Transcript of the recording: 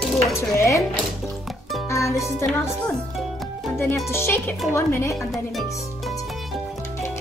Water in. And this is the last one. And then you have to shake it for 1 minute and then it makes tea.